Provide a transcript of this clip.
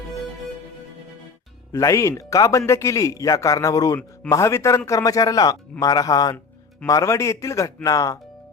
Line का बंद केली या कारणावरून महावितरण कर्मचाऱ्याला मारहाण. मारवाडी येथील घटना.